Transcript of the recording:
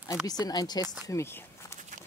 Ein bisschen ein Test für mich.